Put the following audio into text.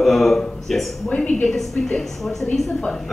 Yes. Why we get a split ends? What's the reason for it?